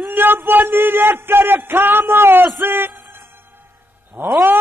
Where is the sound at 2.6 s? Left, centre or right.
Right.